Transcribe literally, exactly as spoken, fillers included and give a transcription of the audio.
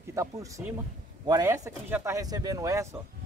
Que tá por cima. Agora essa aqui já tá recebendo essa, ó.